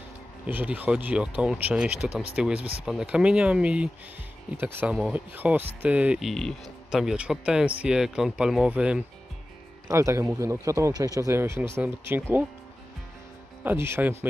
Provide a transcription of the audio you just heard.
Jeżeli chodzi o tą część, to tam z tyłu jest wysypane kamieniami i tak samo i hosty, i tam widać hortensje, klon palmowy. Ale tak jak mówię, no kwiatową częścią zajmiemy się w następnym odcinku. A dzisiaj